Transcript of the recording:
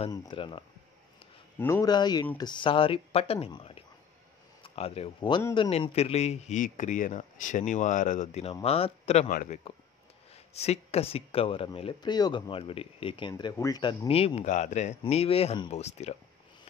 ಮಂತ್ರನ 108 ಸಾರಿ ಪಠನೆ ಮಾಡಿ. ಆದರೆ ಒಂದು ನೆನಪಿರಲಿ, ಈ ಕ್ರಿಯೆನ ಶನಿವಾರದ ದಿನ ಮಾತ್ರ ಮಾಡಬೇಕು. ಸಿಕ್ಕ ಸಿಕ್ಕವರ ಮೇಲೆ ಪ್ರಯೋಗ ಮಾಡಬೇಡಿ, ಏಕೆಂದರೆ ಉಲ್ಟ ನಿಮ್ಗಾದರೆ ನೀವೇ ಅನುಭವಿಸ್ತೀರ.